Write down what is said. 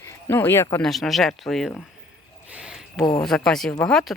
Ну, я, звісно, жертвую, бо заказів багато.